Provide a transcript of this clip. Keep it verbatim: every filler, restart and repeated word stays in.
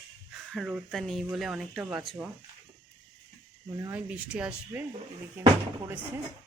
রোদটা নেই বলে অনেকটা বাঁচোয়া, মনে হয় বৃষ্টি আসবে। এদিকে মেঘ করেছে।